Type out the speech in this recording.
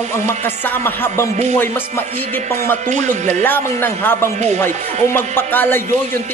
Ang makasama habang buhay, mas maigi pang matulog na lamang ng habang buhay o magpakalayo yung.